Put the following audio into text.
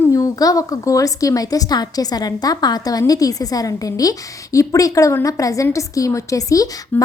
న్యూగా ఒక gold scheme అయితే స్టార్ట్ చేశారంట. పాతవన్నీ తీసేశారంటండి. ఇప్పుడు ఇక్కడ ఉన్న ప్రజెంట్ స్కీమ్ వచ్చేసి.